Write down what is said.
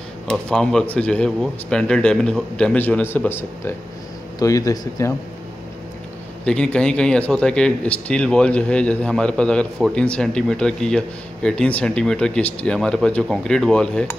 और farm work से जो है वो स्पेंड्रेल डैमेज होने से बच सकता है। तो ये देख सकते हैं आप। लेकिन कहीं कहीं ऐसा होता है कि स्टील वॉल जो है, जैसे हमारे पास अगर 14 सेंटीमीटर की या 18 सेंटीमीटर की हमारे पास जो कंक्रीट वॉल है।